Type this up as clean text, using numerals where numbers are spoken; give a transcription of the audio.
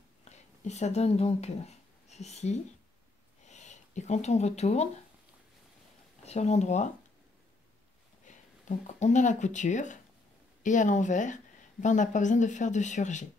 Et ça donne donc ceci. Et quand on retourne sur l'endroit, donc on a la couture et à l'envers, on n'a pas besoin de faire de surjet.